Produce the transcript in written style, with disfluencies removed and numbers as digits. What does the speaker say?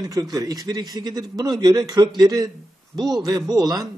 Kökleri x1 x2'dir. Buna göre kökleri bu ve bu olan